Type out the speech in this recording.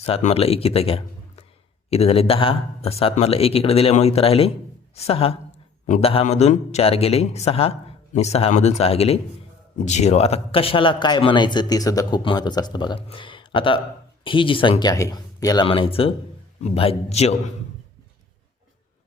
7मधला एक इथं घ्या, इथं झाले 10. तर 7मधला एक इकडे दिल्यामुळे इथं राहिले 6. मग 10मधून 4 गेले 6 आणि 6मधून 6 गेले 0. आता कशाला काय म्हणायचं ते सुद्धा खूप महत्त्वाचं असतं बघा. आता ही जी संख्या आहे याला म्हणायचं भाज्य.